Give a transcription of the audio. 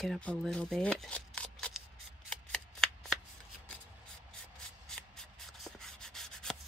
It up a little bit.